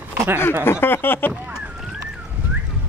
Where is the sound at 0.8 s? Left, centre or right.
Left.